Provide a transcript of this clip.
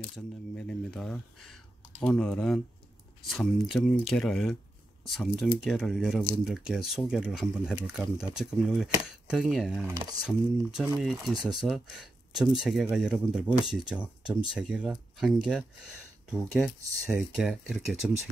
전영맨입니다. 오늘은 삼점개를 여러분들께 소개를 한번 해볼까 합니다. 지금 여기 등에 3점이 있어서 점 3개가 여러분들 보이시죠? 점 3개가 1개, 2개, 3개 이렇게 점 3개.